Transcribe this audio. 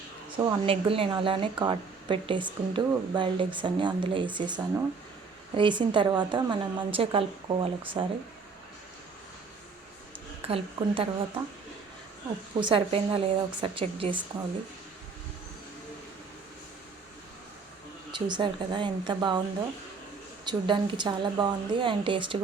So అన్ని ఎగ్గులు నేను అలానే కాట్ పెట్టేసుకుంటూ బాయిల్డ్ ఎగ్స్ అన్నీ అందులో వేసేసాను. వేసిన తర్వాత మనం మంచిగా కలుపుకోవాలి. ఒకసారి కలుపుకున్న తర్వాత ఉప్పు సరిపోయిందా లేదా ఒకసారి చెక్ చేసుకోవాలి. చూసారు కదా ఎంత బాగుందో, చూడ్డానికి చాలా బాగుంది అండ్ టేస్ట్.